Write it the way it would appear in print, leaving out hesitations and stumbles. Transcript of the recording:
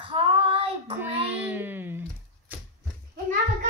Car, plane. And have a